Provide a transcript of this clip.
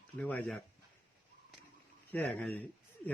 หรือว่าอยากแชร์ให้